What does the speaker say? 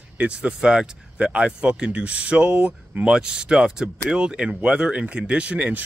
It's the fact that I fucking do so much stuff to build and weather and condition and